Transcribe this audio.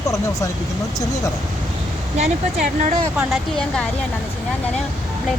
പറഞ്ഞ് അവസാനിപ്പിക്കുന്ന ഒരു ചെറിയ കഥ. ഞാനിപ്പോൾ ചേട്ടനോട് കോണ്ടാക്ട് ചെയ്യാൻ കാര്യം എന്താണെന്ന് വെച്ച് കഴിഞ്ഞാൽ, ഞാൻ ബ്ലഡ്